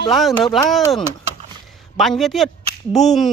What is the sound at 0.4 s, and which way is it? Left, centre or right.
Speech, centre.